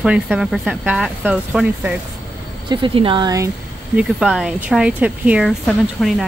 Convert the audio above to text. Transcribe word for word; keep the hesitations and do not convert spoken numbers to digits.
twenty-seven percent fat, so it's twenty-six, two fifty-nine. You can find tri-tip here, seven twenty-nine.